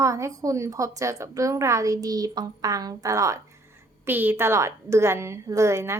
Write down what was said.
ให้คุณพบเจอกับเรื่องราวดีๆ ปังๆ ตลอด ปีตลอดเดือนเลยนะ